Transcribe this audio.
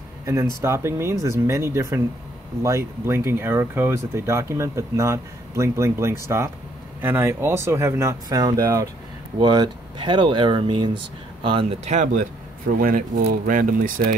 and then stopping means. There's many different light blinking error codes that they document, but not blink, blink, blink, stop. And I also have not found out what pedal error means on the tablet for when it will randomly say.